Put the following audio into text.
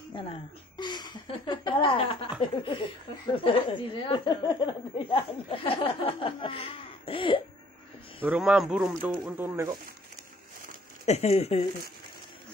Nah. Alah. Urung mambu, urung metu untune kok.